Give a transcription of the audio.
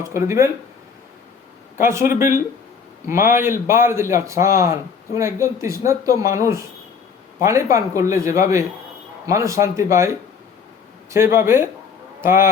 করে দিবেন। কাসুরবিল মাইল বার দিল আসান, যেমন একজন তৃষ্ণার্ত মানুষ পানি পান করলে যেভাবে মানুষ শান্তি পায়, সেইভাবে তার।